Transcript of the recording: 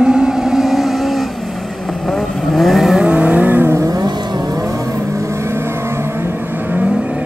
(no speech)